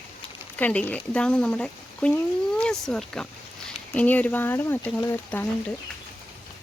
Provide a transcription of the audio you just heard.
കണ്ടില്ലേ, ഇതാണ് നമ്മുടെ കുഞ്ഞു സ്വർഗം. ഇനി ഒരുപാട് മാറ്റങ്ങൾ വരുത്താനുണ്ട്.